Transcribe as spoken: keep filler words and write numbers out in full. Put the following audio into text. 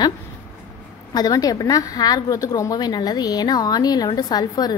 அது வந்துட்டு எப்படின்னா ஹேர் க்ரோத்துக்கு ரொம்பவே நல்லது. ஏன்னா ஆனியனில் வந்துட்டு சல்ஃபர்.